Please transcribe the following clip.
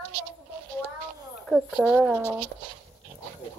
Good girl.